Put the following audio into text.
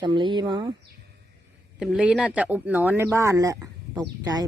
สำลีมั้ง สำลีน่าจะอุบหนอนในบ้านแหละ ตกใจ